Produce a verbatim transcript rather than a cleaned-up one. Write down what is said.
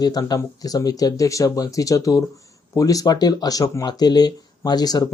तंटामुक्ती समिती अध्यक्ष बन्सी चतुर, पोलीस पाटील अशोक मातेले, माजी सरपंच.